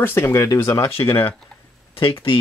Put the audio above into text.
First thing I'm going to do is I'm actually going to take the